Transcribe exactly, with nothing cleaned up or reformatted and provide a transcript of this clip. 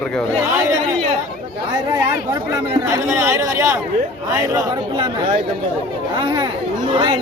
இருக்கு அவரு. ஆயிரம் ரூபாய் யார் குறப்பு இல்லாம? ஆயிரம் ரூபாய் குறப்பு இல்லாம. ஆஹா.